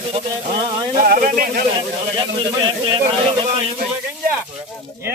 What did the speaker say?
હવે નહીં.